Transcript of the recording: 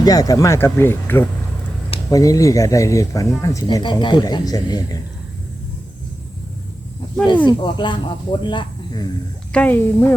ยากับมากับเลขรถ วันนี้ลี่ก็ได้เลขฝันมันสิแม่นของผู้ใดเส้นนี้เนี่ย มันสิออกล่างออกบนละ อืม ใกล้มือ